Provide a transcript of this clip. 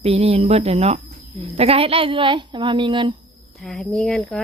ปีนี้มันเบิดเลยเนาะแต่ก็เฮ็ดได้คือไรแต่ว่ามีเงิน ถ้าให้มีเงินก็